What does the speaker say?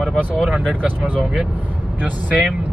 हमारे पास और 100 कस्टमर्स होंगे जो सेम।